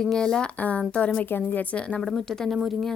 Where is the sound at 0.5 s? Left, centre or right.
Left.